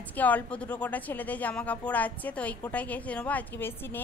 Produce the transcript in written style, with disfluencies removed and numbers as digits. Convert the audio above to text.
আজকে অল্প দুটো কোটা ছেলেদের জামা কাপড় আছে, তো এই কোটাই কেচে নেবো, আজকে বেশি নেই।